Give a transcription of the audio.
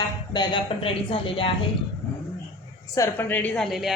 बॅगा पण रेडी झालेल्या आहे, सर पण रेडी झालेले.